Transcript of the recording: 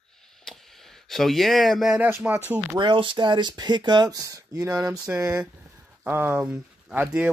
So yeah, man, that's my two Grail status pickups. You know what I'm saying? I did.